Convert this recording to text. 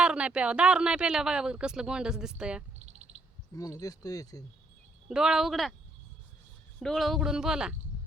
दारू नाही प्यावं, दारू नाही प्यायल्यावर बघा बरं कसलं गोंडस दिसतंय. मग दिसतोय. डोळा उघडा, डोळा उघडून बोला.